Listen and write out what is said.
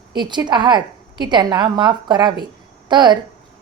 इच्छित आहात की त्यांना माफ करावे, तर.